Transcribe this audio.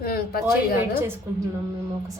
Oil వేడి చేసుకుంటున్నాం మేము.